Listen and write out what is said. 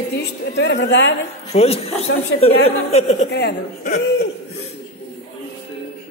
Isto, então era verdade. Pois. Só me chateava, credo.